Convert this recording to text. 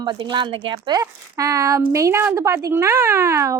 பார்த்தீங்களா அந்த கேப்பு. மெயினாக வந்து பார்த்தீங்கன்னா.